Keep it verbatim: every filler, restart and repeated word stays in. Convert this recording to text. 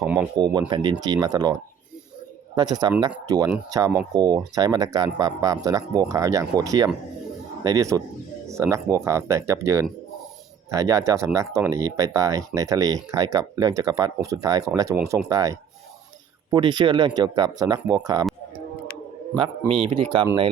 ของมองโกบนแผ่นดินจีนมาตลอด ราชสำนักจวนชาวมองโกใช้มาตรการปราบปรามสำนักบัวขาวอย่างโหดเหี้ยม ในที่สุดสำนักบัวขาวแตกยับเยิน ทายาทเจ้าสำนักต้องหนีไปตายในทะเลคล้ายกับเรื่องจักรพรรดิองค์สุดท้ายของราชวงศ์ซ่งใต้ ผู้ที่เชื่อเรื่องเกี่ยวกับสำนักบัวขาว มักมีพิธีกรรมใน